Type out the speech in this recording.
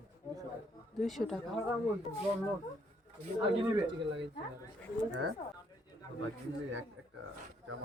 200 টাকা। হ্যাঁ, একটা জামা।